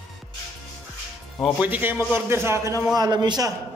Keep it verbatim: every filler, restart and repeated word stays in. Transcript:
Oh, pwede kayo mag-order sa akin ng mga lamisa.